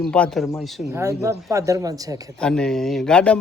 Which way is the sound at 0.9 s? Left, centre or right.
Right.